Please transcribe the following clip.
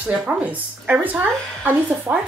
I promise. Every time I need to fart.